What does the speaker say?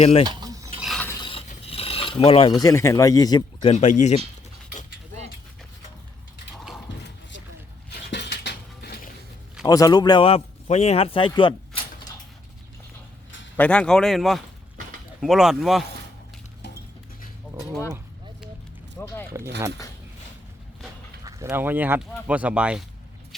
เลย บ่100% 120เกินไป20เอาสรุปแล้วว่าพ่อใหญ่หัดสายจวด ไปทางเขาเลยเห็นบ่ บ่รอดบ่ โอ้ พ่อใหญ่หัด แสดงพ่อใหญ่หัดบ่สบาย